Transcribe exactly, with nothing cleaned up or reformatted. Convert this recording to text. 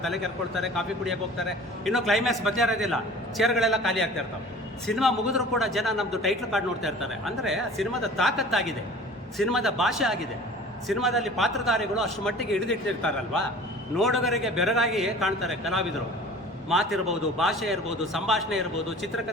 ತಲೆ ಕೆರ್ಕೊಳ್ತಾರೆ, ಕಾಫಿ ಕುಡಿಯೋಕೆ ಹೋಗ್ತಾರೆ. ಇನ್ನೂ ಕ್ಲೈಮ್ಯಾಕ್ಸ್ ಬರ್ತಾ ಇರೋದಿಲ್ಲ, ಚೇರ್ಗಳೆಲ್ಲ ಖಾಲಿ ಆಗ್ತಾ ಇರ್ತಾವೆ. ಸಿನಿಮಾ ಮುಗಿದ್ರೂ ಕೂಡ ಜನ ನಮ್ಮದು ಟೈಟ್ಲ್ ಕಾರ್ಡ್ ನೋಡ್ತಾ ಇರ್ತಾರೆ. ಅಂದರೆ ಸಿನಿಮಾದ ತಾಕತ್ತಾಗಿದೆ, ಸಿನಿಮಾದ ಭಾಷೆ ಆಗಿದೆ. ಸಿನಿಮಾದಲ್ಲಿ ಪಾತ್ರಧಾರಿಗಳು ಅಷ್ಟು ಮಟ್ಟಿಗೆ ಹಿಡಿದಿಟ್ಟಿರ್ತಾರಲ್ವಾ, ನೋಡುಗರಿಗೆ ಬೆರಗಾಗಿ ಕಾಣ್ತಾರೆ ಕಲಾವಿದರು. ಮಾತಿರ್ಬೋದು, ಭಾಷೆ ಇರ್ಬೋದು, ಸಂಭಾಷಣೆ ಇರ್ಬೋದು, ಚಿತ್ರಕಥೆ.